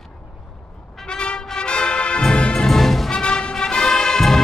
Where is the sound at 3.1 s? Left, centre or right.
Centre.